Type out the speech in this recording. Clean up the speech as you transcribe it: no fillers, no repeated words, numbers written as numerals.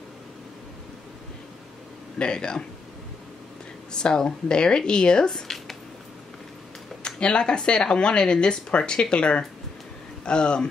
There you go. So there it is. And like I said, I want it in this particular